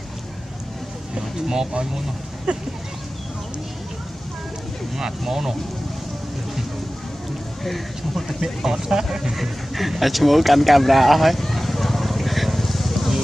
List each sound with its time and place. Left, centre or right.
1.1 s speech: right
4.9 s speech: centre
8.3 s speech: centre
9.3 s speech: centre
11.5 s vehicle: centre